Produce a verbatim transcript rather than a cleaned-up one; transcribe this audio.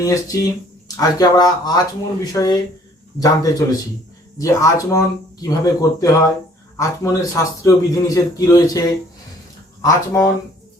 নিয়ে এসেছি। আজকে আমরা আচমন বিষয়ে জানতে চলেছি যে আচমন কিভাবে করতে হয়, আচমনের শাস্ত্রীয় বিধিনিষেধ কি রয়েছে, আচমন।